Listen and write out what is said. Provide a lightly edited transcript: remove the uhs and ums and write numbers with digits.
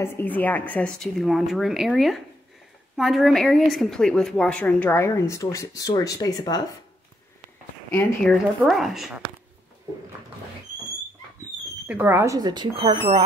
Has easy access to the laundry room area. Laundry room area is complete with washer and dryer and storage space above. And here's our garage. The garage is a two-car garage.